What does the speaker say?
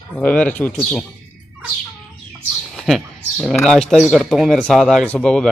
मेरे चू चू चू। ये मैं नाश्ता भी करता हूँ, मेरे साथ आके सुबह को।